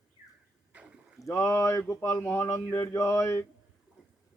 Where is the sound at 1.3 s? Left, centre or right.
Left.